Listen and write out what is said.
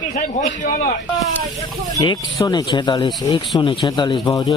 146, 146 ભાવ છે.